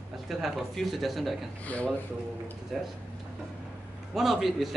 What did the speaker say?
I still have a few suggestions that I would like to suggest. One of it is